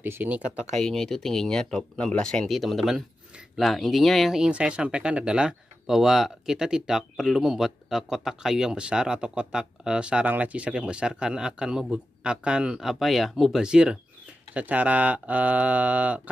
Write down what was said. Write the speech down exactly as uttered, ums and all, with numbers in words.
Di sini kotak kayunya itu tingginya enam belas sentimeter teman-teman. Nah, intinya yang ingin saya sampaikan adalah bahwa kita tidak perlu membuat uh, kotak kayu yang besar atau kotak uh, sarang lecisep yang besar, karena akan akan apa ya, mubazir secara uh,